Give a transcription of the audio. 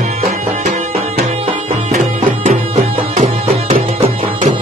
(no speech)